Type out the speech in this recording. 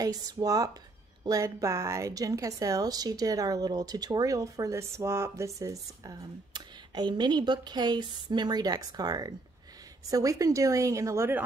A swap led by Jen Cascell. She did our little tutorial for this swap. This is a mini bookcase Memorydex card. So we've been doing in the Loaded